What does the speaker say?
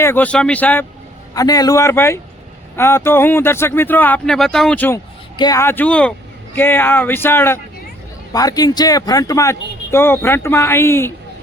ગોસ્વામી સાહેબ અને લુહારભાઈ. તો હું દર્શક મિત્રો આપને બતાવું છું કે આ જુઓ કે આ વિશાળ પાર્કિંગ છે ફ્રન્ટમાં જ. તો ફ્રન્ટમાં અહીં.